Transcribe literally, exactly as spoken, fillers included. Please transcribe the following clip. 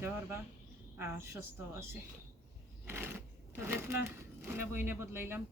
পারবা আর সস্তাও আছে। তো দেখলা কিনা বইনে বদলাইলাম।